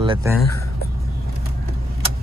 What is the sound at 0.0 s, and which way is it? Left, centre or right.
Speech, centre.